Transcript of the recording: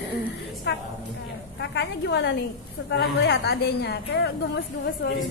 Kakaknya gimana nih setelah melihat adenya? Kayak gemes-gemes banget.